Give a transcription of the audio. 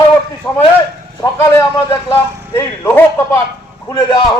পরবর্তী সময়ে সকালে আমরা দেখলাম এই লৌহ কপাট খুলে দেওয়া।